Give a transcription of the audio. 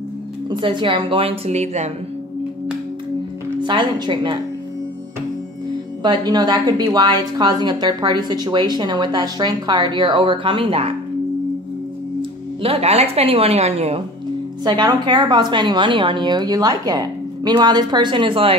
It says here, I'm going to leave them. Silent treatment. But, you know, that could be why it's causing a third party situation. And with that Strength card, you're overcoming that. Look, I like spending money on you. It's like, I don't care about spending money on you. You like it. Meanwhile, this person is like,